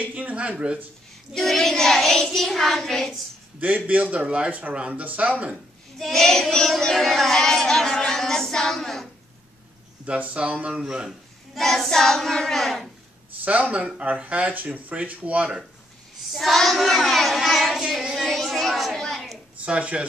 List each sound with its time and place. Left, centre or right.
0.0 s speech: right
1.3 s child singing: centre
3.5 s speech: right
5.9 s child singing: centre
10.0 s speech: right
10.8 s a man's voice: centre
11.1 s child singing: centre
13.4 s speech: right
16.3 s child singing: centre
18.1 s a sound: centre
19.6 s speech: right